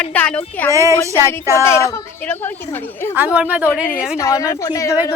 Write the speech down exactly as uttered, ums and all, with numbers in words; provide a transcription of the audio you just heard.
ডান ওকে। আমি ফোনটা এরকম এরকম ভাবে কি ধরি? আমি ওর মা দৌড়ে নি, আমি নর্মাল ঠিকভাবে।